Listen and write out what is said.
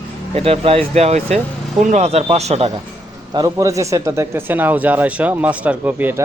এটার প্রাইস দেওয়া হয়েছে 15,500 টাকা। তার উপরে যে সেটটা দেখতেছেন আহুজা 250 মাস্টার কপি এটা।